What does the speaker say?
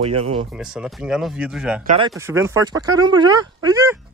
Molhando, começando a pingar no vidro já. Caralho, tá chovendo forte pra caramba já. Aí.